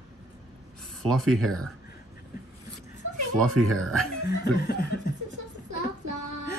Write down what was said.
Fluffy hair. Fluffy hair.